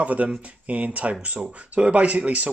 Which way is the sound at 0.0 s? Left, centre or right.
Right.